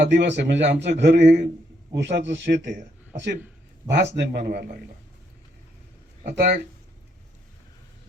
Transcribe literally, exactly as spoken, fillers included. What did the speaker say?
आदिवासी, म्हणजे आमचं घर हे ऊसाचं शेत आहे, असे भास निर्माण व्हायला लागला. आता.